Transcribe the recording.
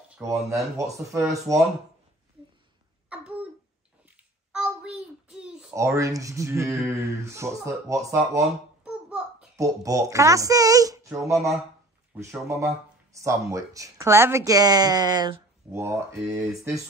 Go on then. What's the first one? Orange juice. Orange juice. What's that? What's that one? But. But. Can I see? Show mama. We show mama. Sandwich. Clever girl. What is this